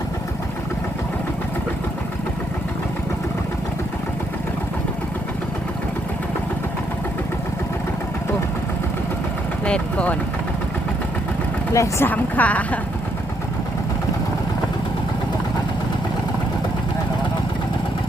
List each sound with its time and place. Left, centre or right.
9.6 s vehicle: centre
11.7 s speech: left
12.0 s a woman's voice: centre